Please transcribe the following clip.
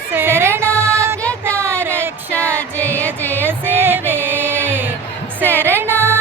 శరణాగత రక్ష జయ జయ సేవే. శరణా.